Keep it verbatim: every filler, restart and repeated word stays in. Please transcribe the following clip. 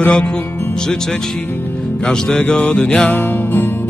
Roku życzę ci każdego dnia.